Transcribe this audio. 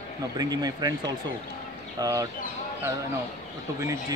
Bringing my friends also, to Vineet ji.